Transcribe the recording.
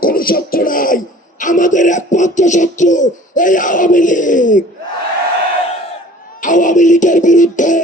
কোনো শত্রু নাই, আমাদের একমাত্র শত্রু এই আওয়ামী লীগ। আওয়ামী লীগের বিরুদ্ধে।